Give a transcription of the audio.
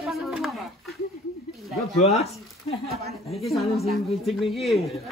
Enggak, Bos. Niki sanes sing rijik niki.